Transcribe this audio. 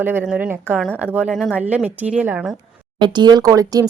വരുന്നൊരു നെക്കാണ്. അതുപോലെ തന്നെ നല്ല മെറ്റീരിയലാണ്. മെറ്റീരിയൽ ക്വാളിറ്റിയും.